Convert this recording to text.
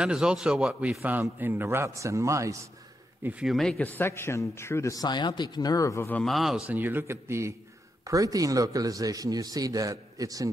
That is also what we found in rats and mice. If you make a section through the sciatic nerve of a mouse and you look at the protein localization, you see that it's in